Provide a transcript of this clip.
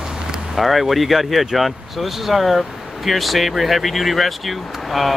All right, what do you got here, John? So this is our Pierce Sabre heavy duty rescue.